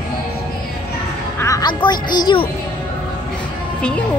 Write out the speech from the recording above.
I'm going to eat you. See you.